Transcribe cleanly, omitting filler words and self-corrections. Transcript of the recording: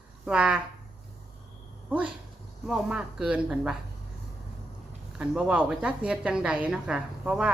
ว่า โอ้ยเว้ามากเกินเพิ่นว่า คันบ่เว้าก็จักสิเฮ็ดจังใดเนาะค่ะ เพราะว่า